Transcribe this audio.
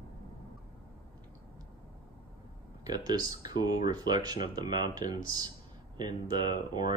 Got this cool reflection of the mountains in the orange.